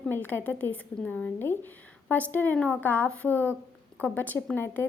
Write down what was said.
Milk అయితే తీసుకుందామండి. First నేను ఒక హాఫ్ కొబ్బరి చిప్పనైతే